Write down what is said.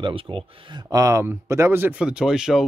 That was cool. But that was it for the toy show.